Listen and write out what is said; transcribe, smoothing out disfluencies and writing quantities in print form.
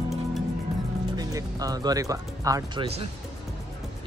स्टुडेन्टले गरेको आर्ट रहेछ।